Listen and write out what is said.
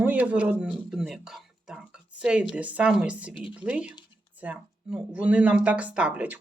Виробник. Так, це йде самий світлий. Це, ну, вони нам так ставлять.